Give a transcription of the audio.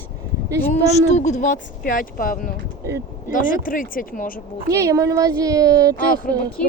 Десь, певно, Ну, штук 25, певно. Даже 30 може бути. Ні, я маю на увазі тих хробаків.